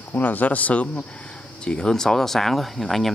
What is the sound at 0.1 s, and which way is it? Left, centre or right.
Speech, left.